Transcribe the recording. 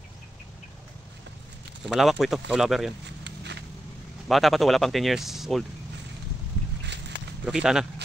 So malawak po ito, kaulaber yan. Bata pa to, wala pang 10 years old. Pero kita na.